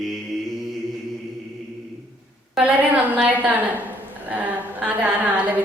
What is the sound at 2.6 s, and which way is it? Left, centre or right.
A woman's voice, centre.